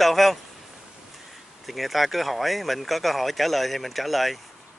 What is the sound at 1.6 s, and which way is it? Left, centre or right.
Speech, centre.